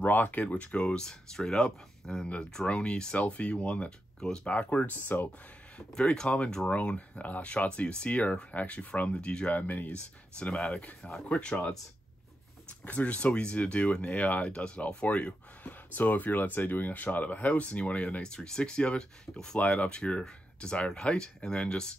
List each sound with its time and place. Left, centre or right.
0.0 s speech: left
5.8 s speech: centre
9.5 s speech: left
10.4 s speech: centre
11.0 s speech: centre
11.2 s speech: left
12.6 s speech: left
14.5 s speech: left
18.2 s speech: centre
19.6 s speech: left